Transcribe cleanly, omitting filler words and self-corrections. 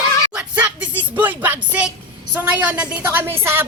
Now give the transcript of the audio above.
What's up? This is Boy Bagsik! So ngayon, nandito kami sa